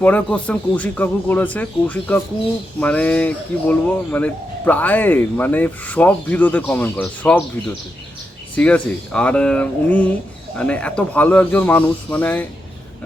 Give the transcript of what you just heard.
পরের কোশ্চেন কৌশিক কাকু করেছে। কৌশিক কাকু মানে কি বলবো, মানে প্রায় মানে সব ভিডিওতে কমেন্ট করে, সব ভিডিওতে, ঠিক আছে। আর উনি মানে এত ভালো একজন মানুষ, মানে।